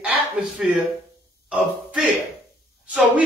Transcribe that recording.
Atmosphere of fear. So we